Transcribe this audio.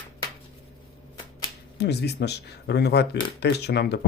Ну і, звісно ж, руйнувати те, що нам допомагає.